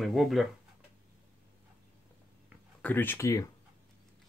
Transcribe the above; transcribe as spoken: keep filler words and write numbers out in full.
Воблер. Крючки.